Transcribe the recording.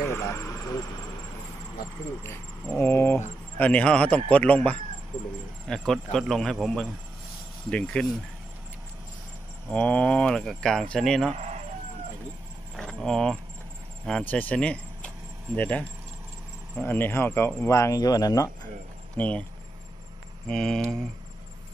รัดขึ้น โอ้ อันนี้เฮาต้องกดลงปะ กดลง อ่ะ กดลงให้ผมเบิ่ง ดึงขึ้น อ๋อ แล้วก็กางซะนี่เนาะ อ๋อ อ่านใส่ซะนี่ เดี๋ยวนะ อันนี้เฮาก็วางอยู่อันนั้นเนาะ นี่ไง